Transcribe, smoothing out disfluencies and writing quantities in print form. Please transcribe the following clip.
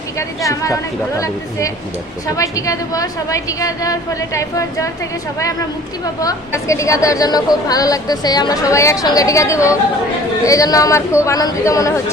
টিকা দিতে আমার অনেক ভালো শিক্ষার্থীরা তাদের লাগতেছে। অনুভূতি ব্যক্ত করছেন। সবাই টিকা দেবো, সবাই টিকা দেওয়ার ফলে টাইফয়েড জ্বর থেকে সবাই আমরা মুক্তি পাবো। আজকে টিকা দেওয়ার জন্য খুব ভালো লাগতেছে। আমরা সবাই একসঙ্গে টিকা দিব, এই জন্য আমার খুব আনন্দিত মনে হচ্ছে।